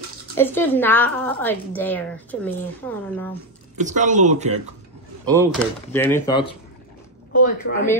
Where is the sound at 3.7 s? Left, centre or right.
Right.